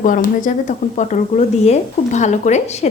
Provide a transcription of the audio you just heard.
গরম হয়ে যাবে তখন পটলগুলো দিয়ে খুব ভালো করে।